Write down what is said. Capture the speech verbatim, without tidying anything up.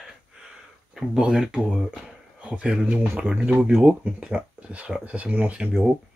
Tout le bordel pour euh, refaire le, donc, le nouveau bureau. Donc là, ce sera, ça c'est mon ancien bureau.